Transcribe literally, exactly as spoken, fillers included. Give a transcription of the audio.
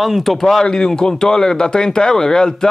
Quanto parli di un controller da trenta euro, in realtà.